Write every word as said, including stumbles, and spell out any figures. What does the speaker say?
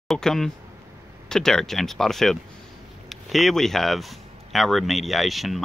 Welcome to Derek James Butterfield. Here we have our remediation.